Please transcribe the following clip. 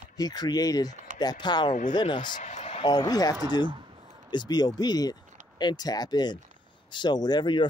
He created that power within us. All we have to do is be obedient and tap in. So whatever your